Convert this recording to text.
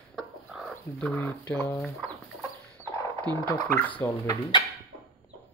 দুইটা তিনটা ফুটছে অলরেডি।